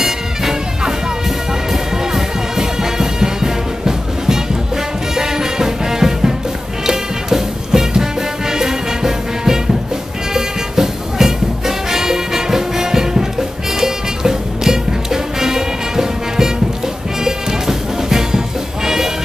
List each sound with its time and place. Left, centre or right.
0.0 s music: centre